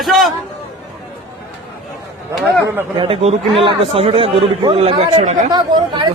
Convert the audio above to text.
হাটে গরু কিনলে লাগবে 600 টাকা, গরু বিক্রি করলে লাগবে 100 টাকা।